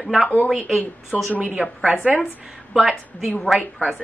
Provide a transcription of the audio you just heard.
Not only a social media presence, but the right presence.